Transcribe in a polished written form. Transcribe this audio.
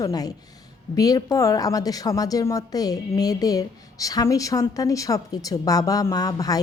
নাই। বিয়ের পর আমাদের সমাজের মতে মেয়েদের স্বামী সন্তানই সব কিছু, বাবা মা ভাই।